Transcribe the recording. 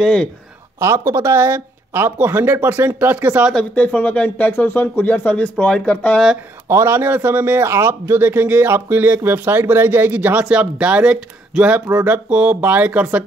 आपको पता है, आपको 100% ट्रस्ट के साथ Avitej pharma and tech solution courier service provide करता है। और आने वाले समय में आप जो देखेंगे, आपके लिए एक वेबसाइट बनाई जाएगी जहां से आप डायरेक्ट जो है प्रोडक्ट को बाय कर सकते।